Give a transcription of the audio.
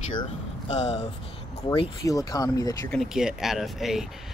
Of great fuel economy that you're going to get out of a